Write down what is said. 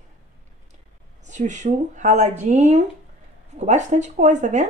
Chuchu raladinho. Ficou bastante coisa, tá vendo?